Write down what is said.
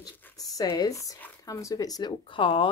It says, comes with its little card.